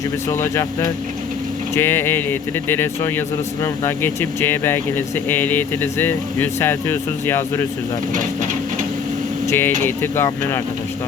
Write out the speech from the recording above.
Tecrübesi olacaktır. C ehliyetini direksiyon yazılı sınavından geçip C belgenizi, ehliyetinizi yükseltiyorsunuz, yazdırıyorsunuz arkadaşlar. C ehliyeti kamyon arkadaşlar.